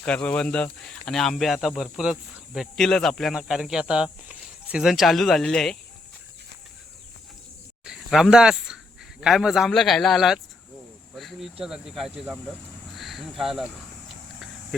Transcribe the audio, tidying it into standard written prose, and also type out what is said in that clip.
करवंद आणि आंबे आता भरपूरच भेटतीलच आपल्याला, कारण की आता सीझन चालू झालेले आहे. रामदास, काय मग जांभळं खायला आलाच? हो, भरपूर इच्छा झाली खायची जांभळं, म्हणून खायला आलो.